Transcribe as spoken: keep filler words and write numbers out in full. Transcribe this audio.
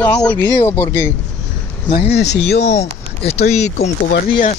Hago el video porque imagínense si yo estoy con cobardías.